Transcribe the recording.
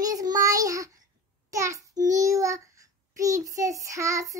Is my new princess house.